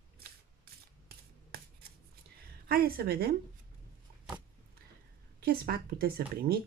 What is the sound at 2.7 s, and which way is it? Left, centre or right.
Speech, right.